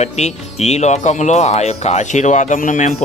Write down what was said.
బట్టి ఈ లోకంలో ఆ యొక్క ఆశీర్వాదమును మేము.